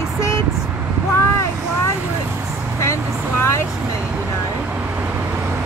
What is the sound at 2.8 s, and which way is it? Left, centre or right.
Speech, left.